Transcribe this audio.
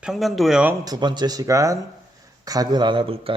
평면도형 두 번째 시간 각을 알아볼까요?